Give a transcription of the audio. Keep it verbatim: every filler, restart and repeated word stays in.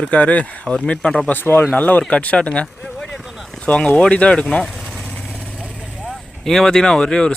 இருக்காரு. அவர் மீட் பண்ணுற ஃபஸ்ட் பால் நல்ல ஒரு கட் ஷாட்டுங்க. ஸோ அங்கே ஓடி தான் எடுக்கணும். இங்கே பார்த்தீங்கன்னா ஒரே ஒரு.